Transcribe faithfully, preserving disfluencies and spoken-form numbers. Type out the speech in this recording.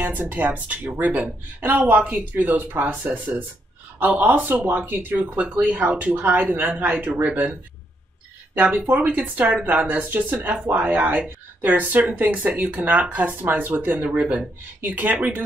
And tabs to your ribbon, and I'll walk you through those processes. I'll also walk you through quickly how to hide and unhide your ribbon. Now, before we get started on this, just an F Y I, there are certain things that you cannot customize within the ribbon. You can't reduce